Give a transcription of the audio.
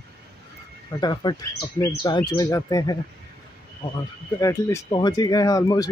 फटाफट अपने ब्रांच में जाते हैं और एटलीस्ट पहुंच ही गए हैं ऑलमोस्ट।